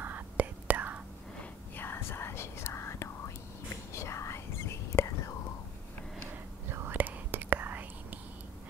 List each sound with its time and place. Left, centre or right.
0.0 s whispering: right
1.4 s whispering: left
6.3 s whispering: right